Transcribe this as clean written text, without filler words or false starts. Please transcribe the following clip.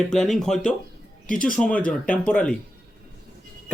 Planning হয়তো কিছু সময়ের জন্য টেম্পোরারি।